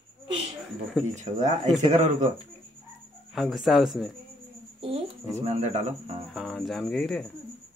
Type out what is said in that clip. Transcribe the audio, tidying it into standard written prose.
बुक्की छुआ ऐसे करो, रुको। हाँ, घुसा उसमें। इसमें अंदर डालो। हाँ। हाँ, जान गई रे।